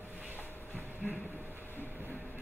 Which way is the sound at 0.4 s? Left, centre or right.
Left.